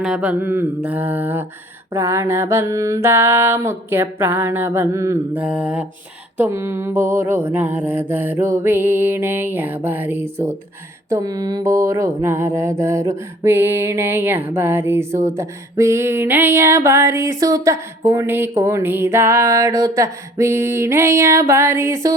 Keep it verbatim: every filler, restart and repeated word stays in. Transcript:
ಬಂದ, ಪ್ರಾಣ ಬಂದ, ಮುಖ್ಯ ಪ್ರಾಣ ಬಂದ. ತುಂಬುರು ನಾರದರು ವೀಣೆಯ ಬಾರಿಸುತ್ತ, ತುಂಬುರು ನಾರದರು ವೀಣೆಯ ಬಾರಿಸುತ್ತ, ವೀಣೆಯ ಬಾರಿಸುತ್ತ ಕುಣಿ ಕುಣಿದಾಡುತ್ತ, ವೀಣೆಯ ಬಾರಿಸು.